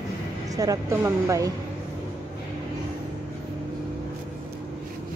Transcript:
Sarap tumambay.